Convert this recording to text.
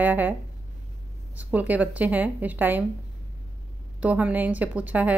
है। स्कूल के बच्चे हैं इस टाइम, तो हमने इनसे पूछा है।